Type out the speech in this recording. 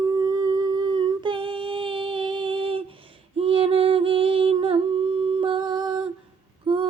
ಎನಗೆ ನಮ್ಮ.